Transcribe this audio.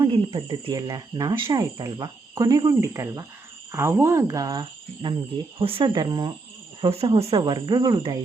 ಪದ್ಧತಿಯೆಲ್ಲ ನಾಶ ಆಯ್ತಲ್ವ, ಕೊನೆಗೊಂಡಿತಲ್ವ? ಆವಾಗ ನಮಗೆ ಹೊಸ ಧರ್ಮ, ಹೊಸ ಹೊಸ ವರ್ಗಗಳು.